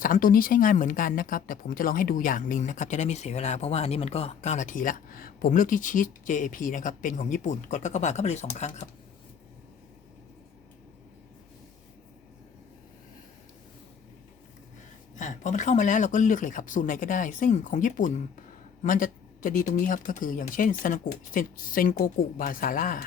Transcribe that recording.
3 ตัวนี้ใช้งานเหมือนกันนะครับ แต่ผมจะลองให้ดูอย่างหนึ่งนะครับ จะได้ไม่เสียเวลา เพราะว่าอันนี้มันก็ 9 นาทีละ ผมเลือกที่ชีส JAP นะครับ เป็นของญี่ปุ่น กดกากบาทเข้าไปเลย 2 ครั้งครับ พอมันเข้ามาแล้วเราก็เลือกเลยครับ สูตรไหนก็ได้ ซึ่งของญี่ปุ่น มันจะดีตรงนี้ครับ ก็คืออย่างเช่นซานากุเซนโกกุบาซาร่า